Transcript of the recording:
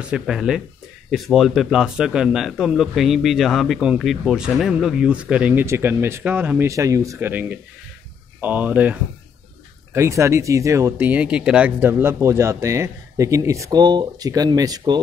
से पहले इस वॉल पे प्लास्टर करना है तो हम लोग कहीं भी जहाँ भी कंक्रीट पोर्शन है हम लोग यूज़ करेंगे चिकन मेश का, और हमेशा यूज़ करेंगे। और कई सारी चीज़ें होती हैं कि क्रैक्स डेवलप हो जाते हैं, लेकिन इसको चिकन मेश को।